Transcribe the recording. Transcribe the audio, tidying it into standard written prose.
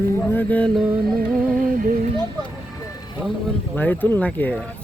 গেল নদী। ভাই তুল নাকি?